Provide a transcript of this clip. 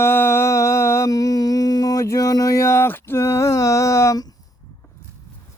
Ucunu yaktım.